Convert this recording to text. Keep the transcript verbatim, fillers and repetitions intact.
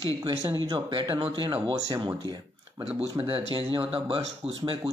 कि क्वेश्चन की जो पैटर्न होती है ना वो सेम होती है, मतलब उसमें ज़्यादा चेंज नहीं होता, बस उसमें कुछ।